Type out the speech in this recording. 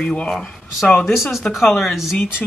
You all. So this is the color Z2.